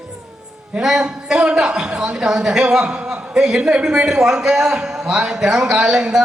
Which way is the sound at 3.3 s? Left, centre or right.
Centre.